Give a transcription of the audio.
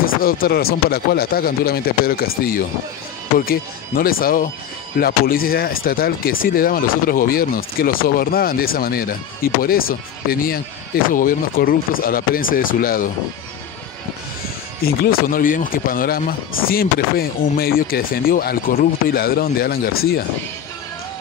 Es otra razón por la cual atacan duramente a Pedro Castillo, porque no les ha dado la publicidad estatal que sí le daban los otros gobiernos, que los sobornaban de esa manera, y por eso tenían esos gobiernos corruptos a la prensa de su lado. Incluso no olvidemos que Panorama siempre fue un medio que defendió al corrupto y ladrón de Alan García.